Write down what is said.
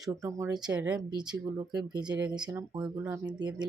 শুকনো মরিচের বিচিগুলোকে ভেজে রেখেছিলাম, ওইগুলো আমি দিয়ে দিলাম।